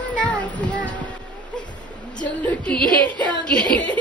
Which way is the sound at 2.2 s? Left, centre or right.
Centre.